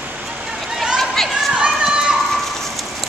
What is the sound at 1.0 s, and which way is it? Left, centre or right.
Run, centre.